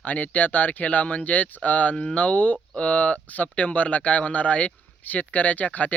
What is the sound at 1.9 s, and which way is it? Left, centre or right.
Speech, centre.